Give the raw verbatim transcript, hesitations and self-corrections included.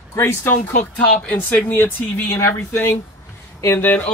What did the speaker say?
Greystone cooktop, Insignia T V and everything. And then